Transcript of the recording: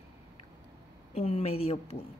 Un medio punto.